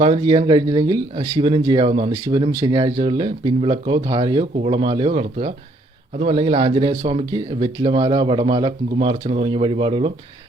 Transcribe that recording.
ഭർത്താവിന് ചെയ്യാൻ കഴിഞ്ഞില്ലെങ്കിൽ ശിവനും ചെയ്യാവുന്നതാണ്. ശിവനും ശനിയാഴ്ചകളിൽ പിൻവിളക്കോ ധാരയോ കൂവളമാലയോ നടത്തുക. അതുമല്ലെങ്കിൽ ആഞ്ജനേയ സ്വാമിക്ക് വെറ്റിലമാല, വടമാല, കുങ്കുമാർച്ചന തുടങ്ങിയ വഴിപാടുകളും.